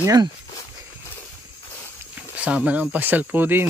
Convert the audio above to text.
Yan. Sama ng pasyal po din.